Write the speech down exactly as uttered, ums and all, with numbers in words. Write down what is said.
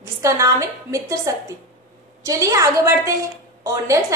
जिसका नाम है मित्र शक्ति। चलिए आगे बढ़ते हैं और नेक्स्ट।